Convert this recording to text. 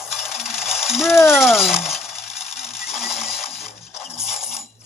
Bruh.